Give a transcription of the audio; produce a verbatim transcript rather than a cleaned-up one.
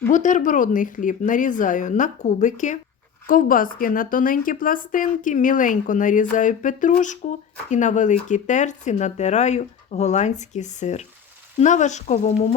Бутербродний хліб нарізаю на кубики, ковбаски на тоненькі пластинки, міленько нарізаю петрушку і на великій терці натираю голландський сир. На вершковому